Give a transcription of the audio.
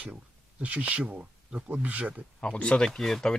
За счет чего? За какого бюджета? А вот все-таки.